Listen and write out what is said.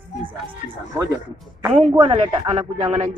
Sikiza, sikiza, ngoja tu. Mungu analeta, anakujanga na.